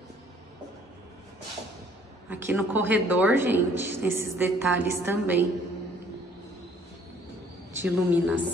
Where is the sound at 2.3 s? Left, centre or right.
Centre.